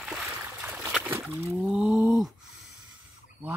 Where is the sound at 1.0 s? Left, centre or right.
Right.